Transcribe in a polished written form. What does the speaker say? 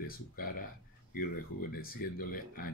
De su cara y rejuveneciéndole.